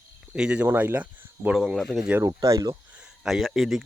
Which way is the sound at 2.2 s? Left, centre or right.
Right.